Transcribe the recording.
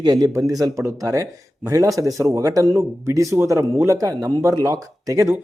ಬಂಧಿಸಲ್ಪಡುತ್ತಾರೆ. ಮಹಿಳಾ ಸದಸ್ಯರು ಒಗಟನ್ನು ಬಿಡಿಸುವುದರ ಮೂಲಕ ನಂಬರ್ ಲಾಕ್ ತೆಗೆದು.